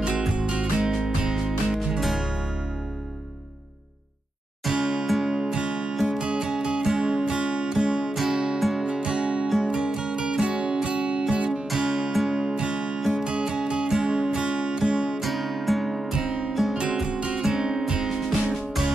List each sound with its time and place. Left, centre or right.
0.3 s music: right
0.8 s music: centre
2.0 s music: centre
4.6 s music: centre
5.6 s music: right
8.1 s music: centre
8.8 s music: right
11.7 s music: centre
12.5 s music: right
15.2 s music: centre
16.1 s music: centre
17.1 s music: right
17.4 s music: centre